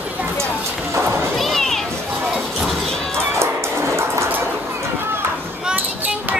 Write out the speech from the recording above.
Mommy can.